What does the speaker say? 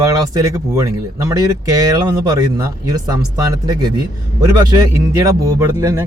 അപകടാവസ്ഥയിലേക്ക് പോവുകയാണെങ്കിൽ നമ്മുടെ ഈ ഒരു കേരളം എന്ന് പറയുന്ന ഈ ഒരു സംസ്ഥാനത്തിന്റെ ഗതി ഒരു പക്ഷേ ഇന്ത്യയുടെ ഭൂപടത്തിൽ തന്നെ